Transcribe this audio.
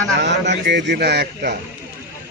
না না, কেজি না, একটা।